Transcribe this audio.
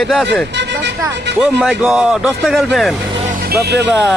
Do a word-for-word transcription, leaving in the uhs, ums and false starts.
কেইটা আছে? দহটা। অ' মাই গড, দহটা গাৰ্লফ্ৰেণ্ড, বাপৰে বাপ।